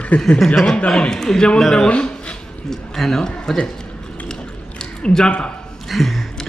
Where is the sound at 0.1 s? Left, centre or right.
Left.